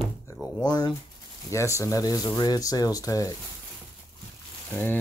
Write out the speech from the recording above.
There go one. Yes, and that is a red sales tag. And